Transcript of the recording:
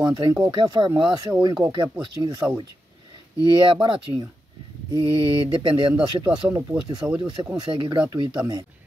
Encontra em qualquer farmácia ou em qualquer postinho de saúde. E é baratinho. E dependendo da situação no posto de saúde, você consegue gratuitamente.